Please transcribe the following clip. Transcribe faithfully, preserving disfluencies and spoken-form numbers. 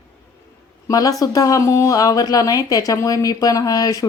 मला सुद्धा हा मूव आवडला नाही, त्याच्यामुळे मी पण हा शूट.